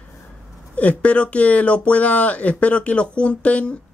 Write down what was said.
Espero que lo junten.